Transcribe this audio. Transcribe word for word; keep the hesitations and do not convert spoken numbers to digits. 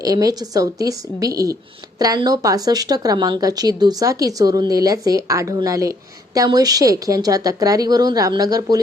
M H चौतीस be त्र्याण्णव पासष्ट क्रमांकाची दुचाकी चोरून नेल्याचे आढळून आले. त्यामुळे शेख यांच्या तक्रारीवरून रामनगर पोलीस.